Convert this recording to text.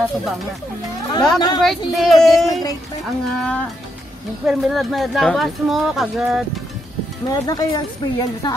Tubang na. Happy birthday! Ang pirmi lang mayad lawas mo, kag mayad na kay experience sa